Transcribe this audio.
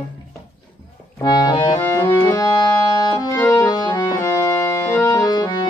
(no speech)